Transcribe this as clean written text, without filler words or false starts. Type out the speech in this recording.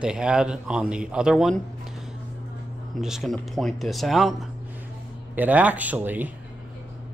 They had on the other one. I'm just going to point this out. It actually